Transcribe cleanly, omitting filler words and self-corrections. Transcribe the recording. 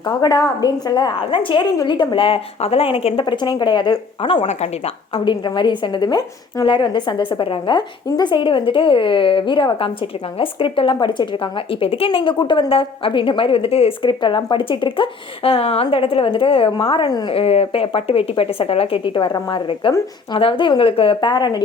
காகடா அப்படின்னு சொல்ல, அதெல்லாம் சரின்னு சொல்லிட்டோம்ல, அதெல்லாம் எனக்கு எந்த பிரச்சனையும் கிடையாது, ஆனால் உனக்காண்டி தான் அப்படின்ற மாதிரி சொன்னதுமே எல்லாரும் வந்து சந்தோஷப்படுறாங்க. இந்த சைடு வந்துட்டு வீராவை காமிச்சிட்டு இருக்காங்க. ஸ்கிரிப்ட் எல்லாம் படிச்சிட்டு இருக்காங்க. இப்போ எதுக்கு என்ன இங்கே கூட்டு வந்த அப்படின்ற மாதிரி வந்துட்டு ஸ்கிரிப்ட் எல்லாம் படிச்சிட்டு இருக்க அந்த இடத்துல வந்துட்டு மாறன் பட்டு வெட்டி பட்டு சட்டெல்லாம் கட்டிட்டு வர்ற மாதிரி இருக்கு. அதாவது இவங்களுக்கு பேரா.